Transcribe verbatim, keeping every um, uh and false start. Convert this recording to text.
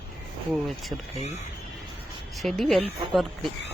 பூ வச்சிருக்கு. செடி வெளுப்பாக இருக்குது.